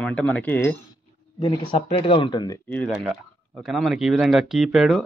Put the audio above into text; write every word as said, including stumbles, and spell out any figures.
అంటే మనకి దీనికి సపరేట్గా ఉంటుంది ఈ విధంగా, ఓకేనా. మనకి ఈ విధంగా కీప్యాడ్.